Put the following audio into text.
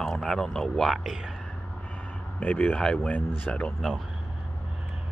I don't know why. Maybe high winds, I don't know.